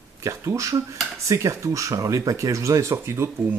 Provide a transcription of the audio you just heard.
Cartouches. Ces cartouches, alors les paquets, je vous en ai sorti d'autres pour vous